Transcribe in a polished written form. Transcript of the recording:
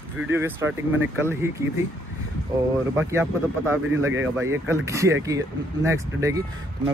Video की starting मैंने कल ही की थी और बाकी आपको तो पता भी नहीं लगेगा भाई ये कल की है कि नेक्स्ट डे की। तो मैं।